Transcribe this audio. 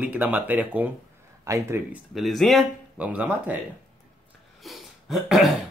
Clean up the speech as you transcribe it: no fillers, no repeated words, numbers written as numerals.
Link da matéria com a entrevista, belezinha? Vamos à matéria.